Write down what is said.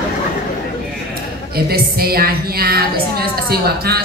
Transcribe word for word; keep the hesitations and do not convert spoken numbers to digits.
Ɛbɛsɛe ahia Kwesi Mensah sɛ waka.